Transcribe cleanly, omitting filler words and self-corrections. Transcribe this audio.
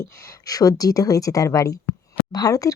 সজ্জিত হয়েছে তার বাড়ি। ভারতের।